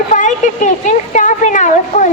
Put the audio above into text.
Qualified teaching staff in our school.